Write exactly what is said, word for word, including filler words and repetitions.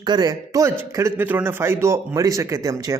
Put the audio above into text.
કરે તો જ ખેડૂત મિત્રોને ફાયદો મળી શકે તેમ છે.